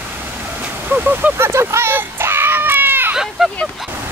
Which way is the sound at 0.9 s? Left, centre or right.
Right.